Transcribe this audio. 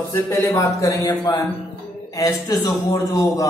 सबसे पहले बात करेंगे अपन H2SO4 जो होगा।